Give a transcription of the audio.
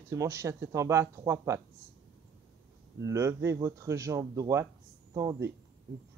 Chien tête en bas à trois pattes. Levez votre jambe droite, tendez le plus.